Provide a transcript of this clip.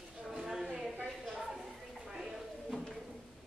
I playing first, but 66 my LG.